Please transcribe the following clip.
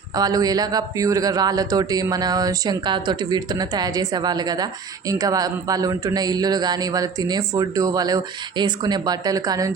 వాళ్ళు ఎలాగ ప్యూర్గా రాళ్ళతోటి మన శంఖాలతోటి వీటితోనే తయారు చేసేవాళ్ళు కదా. ఇంకా వాళ్ళు ఉంటున్న ఇల్లులు కానీ, వాళ్ళు తినే ఫుడ్డు, వాళ్ళు వేసుకునే బట్టలు కానీ.